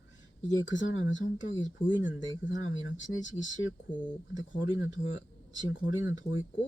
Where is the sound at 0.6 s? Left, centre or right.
Left.